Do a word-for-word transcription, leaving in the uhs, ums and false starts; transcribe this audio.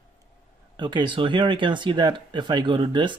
Okay, so here you can see that if I go to disk,